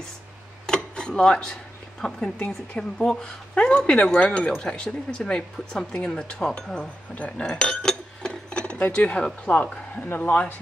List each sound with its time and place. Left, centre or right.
0.7 s speech: centre
10.0 s speech: left